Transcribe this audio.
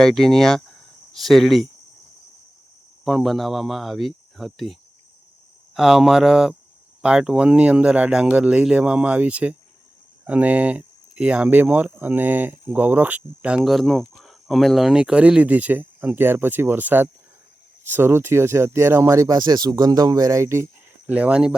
વેરાયટીની આ શેરડી પણ બનાવવામાં આવી હતી. આ અમારા પાર્ટ 1ની અંદર આ ડાંગર લઈ લેવામાં આવી છે અને એ આંબેમોર અને ગૌરક્ષ ડાંગરનું અમે લણણી કરી લીધી છે અને ત્યાર પછી વરસાદ શરૂ થયો છે. અત્યારે અમારી પાસે સુગંધમ વેરાયટી લેવાની.